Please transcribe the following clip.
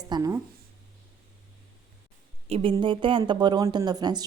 ఈ బిందె అయితే ఎంత బరువు ఉంటుందో ఫ్రెండ్స్.